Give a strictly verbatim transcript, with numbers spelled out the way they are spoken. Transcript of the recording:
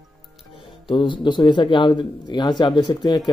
तो दोस्तों जैसा कि यहाँ यहाँ से आप देख सकते हैं।